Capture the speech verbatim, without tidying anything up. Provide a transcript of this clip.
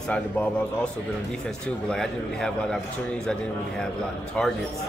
Side of the ball, but I was also good on defense too. But like I didn't really have a lot of opportunities. I didn't really have a lot of targets.